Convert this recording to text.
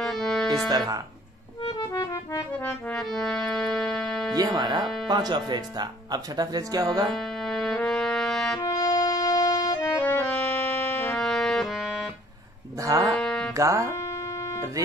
इस तरह। ये हमारा पांचवा फ्रेज था। अब छठा फ्रेज क्या होगा? धा गा रे।